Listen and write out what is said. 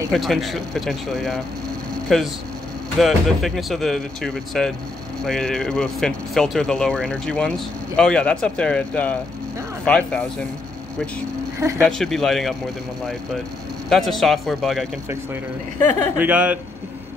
Potentially, yeah. Because the thickness of the tube, it said like it will filter the lower energy ones. Yeah. Oh yeah, that's up there at 5,000, which that should be lighting up more than one light, but that's a software bug I can fix later. We got.